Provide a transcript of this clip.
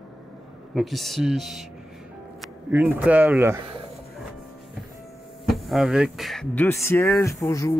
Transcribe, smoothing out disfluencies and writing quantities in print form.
Donc ici, une table avec deux sièges pour jouer.